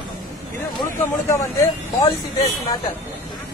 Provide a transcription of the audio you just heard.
இது முழுக்க முழுக்க வந்து policy paste matter.